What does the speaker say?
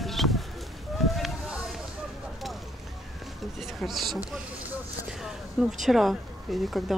Здесь хорошо. Ну, вчера или когда.